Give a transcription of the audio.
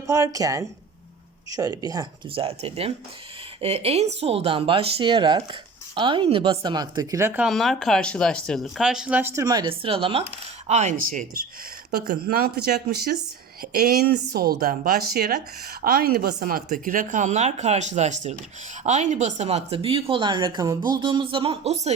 Yaparken şöyle bir düzeltelim. En soldan başlayarak aynı basamaktaki rakamlar karşılaştırılır. Karşılaştırmayla sıralama aynı şeydir. Bakın ne yapacakmışız? En soldan başlayarak aynı basamaktaki rakamlar karşılaştırılır. Aynı basamakta büyük olan rakamı bulduğumuz zaman o sayı